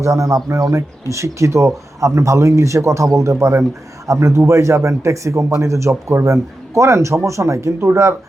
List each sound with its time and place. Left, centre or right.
0.0 s a man's voice: right